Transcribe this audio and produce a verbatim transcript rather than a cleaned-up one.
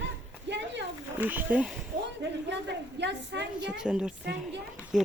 Gel yavrum. İşte On ya da ya sen gel. seksen dört lira. Sen gel.